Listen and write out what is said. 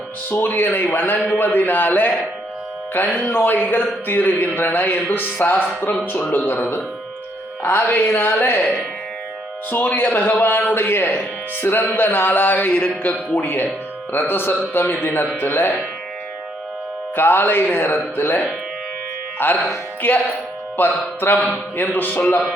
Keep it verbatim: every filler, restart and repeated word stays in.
சூரியனை வணங்குவதினால கண் நோய்கள் தீருகின்றன என்று சாஸ்திரம் சொல்லுகிறது. ஆகையினாலே சூரிய பகவானுடைய சிறந்த நாளாக இருக்கக்கூடிய ரதசப்தமி தினத்தில் காலை நேரத்தில் அர்க்ய பத்திரம் என்று சொல்ல.